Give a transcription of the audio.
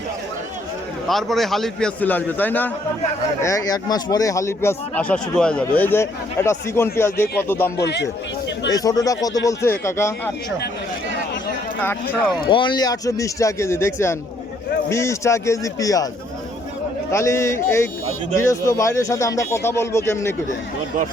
তারপরে হালির পেঁয়াজ চলে আসবে, তাই না? এক মাস পরে হালির পেঁয়াজ আসা শুরু হয়ে যাবে। এই যে একটা চিকন পেঁয়াজ দিয়ে কত দাম বলছে? এই ছোটোটা কত বলছে কাকা? 800। অনলি 820 টাকা কেজি। দেখছেন, 20 টাকা কেজি পেঁয়াজ। তাহলে এই গৃহস্থ বাইরের সাথে আমরা কথা বলবো কেমনি করে?